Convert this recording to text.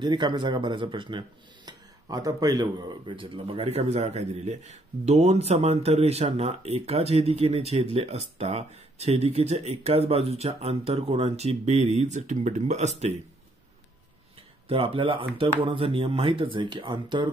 रिकाम्या जागा भरायचा प्रश्न आहे. आता पहिलं याच्यातलं बघा, रिकामी जागा काय दिलेली आहे. दोन समांतर रेषांना एका छेदिकेने छेदले असता छेदिकेच्या एकाच बाजूच्या आंतरकोनांची बेरीज टिंबटिंब असते. तर आपल्याला आंतरकोनाचा नियम माहीतच आहे की आंतर